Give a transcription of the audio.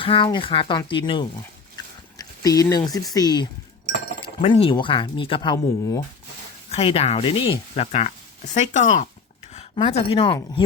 ข้าวไงคะตอนตี 1 ตี 1:14มันหิวค่ะ มีกะเพราหมู ไข่ดาวด้วยนี่แล้วก็ไส้กรอก มาจากพี่น้องหิว